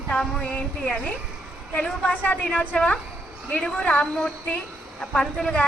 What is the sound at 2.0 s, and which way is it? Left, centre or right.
A woman's voice, left.